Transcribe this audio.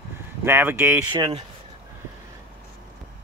Navigation.